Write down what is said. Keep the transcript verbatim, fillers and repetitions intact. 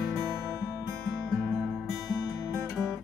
(no speech)